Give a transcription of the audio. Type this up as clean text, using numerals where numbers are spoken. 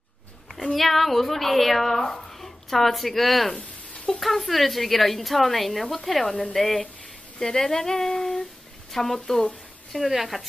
안녕, 오솔이에요. 저 지금 호캉스를 즐기러 인천에 있는 호텔에 왔는데 짜라라란 잠옷도 친구들이랑 같이.